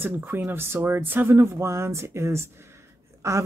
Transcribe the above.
And Queen of Swords. Seven of Wands is